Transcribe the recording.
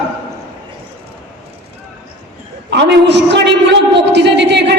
আমি উস্কানিমূলক বক্তৃতা দিতে এখানে।